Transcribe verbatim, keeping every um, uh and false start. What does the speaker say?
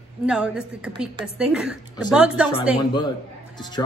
No, this could peek this thing. The bugs don't stink. One bug. Just try.